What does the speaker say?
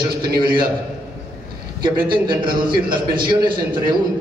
Sostenibilidad, que pretenden reducir las pensiones entre un